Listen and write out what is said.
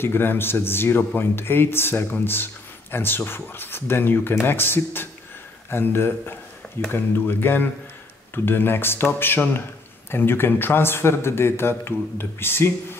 Grams at 0.8 seconds, and so forth. Then you can exit and you can do again to the next option, and you can transfer the data to the PC.